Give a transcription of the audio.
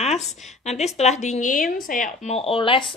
Nanti setelah dingin saya mau oles.